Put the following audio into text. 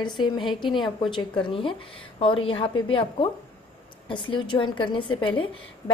Same है कि नहीं आपको चेक करनी है। और यहाँ पे भी आपको स्लीव ज्वाइन करने से पहले।